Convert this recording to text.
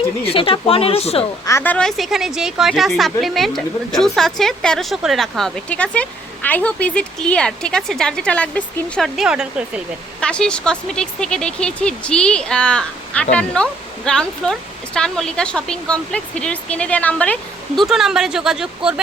সেটা 1500। আদারওয়াইজ এখানে যেই কয়টা সাপ্লিমেন্ট জুস আছে 1300 করে রাখা হবে, ঠিক আছে? I hope is it clear, ঠিক আছে? যার যেটা লাগবে স্ক্রিনশট দিয়ে অর্ডার করে ফেলবেন। কাশিস কসমেটিক্স থেকে দেখিয়েছি G58, ground floor, Eastern Mallika shopping complex. ভিডিওর স্ক্রিনে দেওয়া নাম্বারে, দুটো নাম্বারে যোগাযোগ করবেন।